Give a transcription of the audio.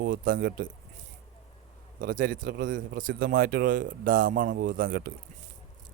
ഭൂതത്താൻകെട്ട് അത്ര ചരിത്ര പ്രസിദ്ധമായിട്ടുള്ള ഡാമാണ് ഭൂതത്താൻകെട്ട്.